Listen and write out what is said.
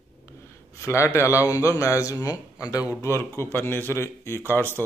Flat ఎలా ఉందో maximum అంటే wood work, furniture ఈ కార్డ్స్తో.